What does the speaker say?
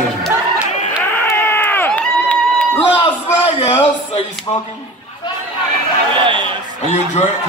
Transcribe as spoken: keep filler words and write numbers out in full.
Las Vegas! Are you smoking? Are you enjoying it?